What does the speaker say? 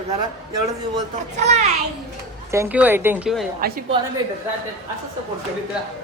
करा, एवढंच मी बोलतो. Thank you भाई, thank you भाई. अशी पोरं भेटत राहतात, असं सपोर्ट करीत राहा.